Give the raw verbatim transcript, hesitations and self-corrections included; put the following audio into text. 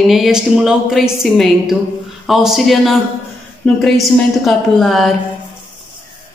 E estimular o crescimento, auxilia na, no crescimento capilar.